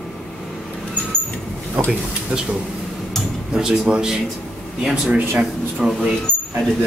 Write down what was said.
Okay, let's go. Everything, boys. The M series champ is probably added.